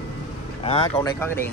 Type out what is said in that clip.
Đó, con này có cái đèn.